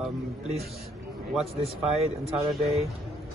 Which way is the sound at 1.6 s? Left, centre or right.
Right.